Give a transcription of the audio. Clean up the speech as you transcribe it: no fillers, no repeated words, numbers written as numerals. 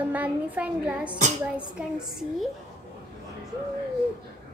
Magnifying glass, you guys can see.